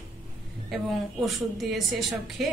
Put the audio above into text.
এবং ওষুধ দিয়েছে, এসব খেয়ে।